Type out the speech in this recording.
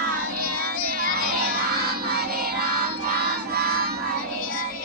Hare Hare, Hare Ram Hare Ram Ram Ram Hare Hare.